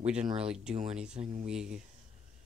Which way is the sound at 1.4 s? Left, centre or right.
Centre.